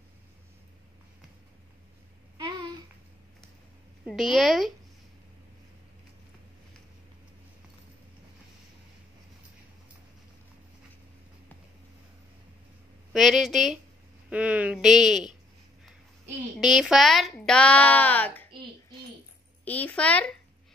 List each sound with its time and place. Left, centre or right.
2.3 s babbling: centre
4.0 s speech: centre
13.1 s speech: centre
16.5 s speech: centre
19.6 s speech: centre